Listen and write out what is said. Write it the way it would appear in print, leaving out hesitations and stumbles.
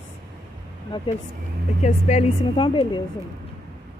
Aqueles pés ali em cima tá uma beleza.